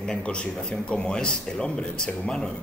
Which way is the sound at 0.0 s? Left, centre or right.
Centre.